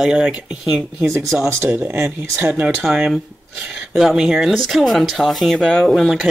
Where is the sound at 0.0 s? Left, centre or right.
Centre.